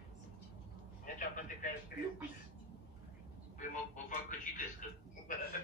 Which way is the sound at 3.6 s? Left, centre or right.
Left.